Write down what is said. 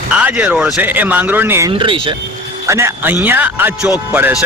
આ જે રોડ છે એ માંગરોળની એન્ટ્રી છે અને અહીંયા આ ચોક પડે છે.